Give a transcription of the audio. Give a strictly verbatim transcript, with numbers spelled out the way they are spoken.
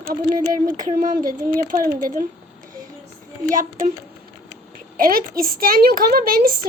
Abonelerimi kırmam dedim. Yaparım dedim. Yaptım. Evet, isteyen yok ama ben istiyorum.